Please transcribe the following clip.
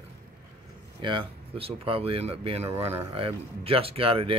Yeah, this will probably end up being a runner. I have just got it